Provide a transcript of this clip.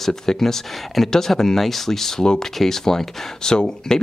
Thickness, and it does have a nicely sloped case flank. So maybe